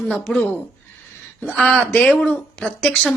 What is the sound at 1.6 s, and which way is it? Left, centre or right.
Speech, centre.